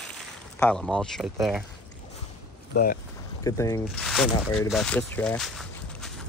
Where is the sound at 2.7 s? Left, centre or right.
Left.